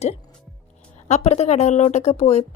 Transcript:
അപ്പുറത്തെ കടകളിലോട്ടൊക്കെ പോയപ്പോൾ.